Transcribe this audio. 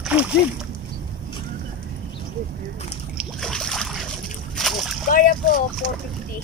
Barya po, 450.